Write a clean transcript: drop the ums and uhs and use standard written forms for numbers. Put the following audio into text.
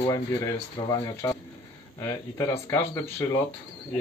Gołębi rejestrowania czasu. I teraz każdy przylot.